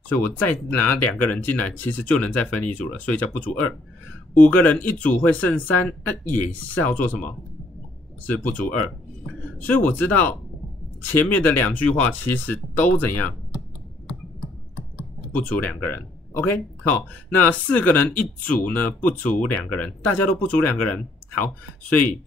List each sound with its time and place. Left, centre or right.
0.1 s speech: left
4.4 s speech: left
15.3 s speech: left